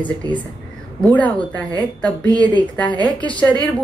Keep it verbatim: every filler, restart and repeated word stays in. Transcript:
It is है। बूढ़ा होता है तब भी ये देखता है कि शरीर।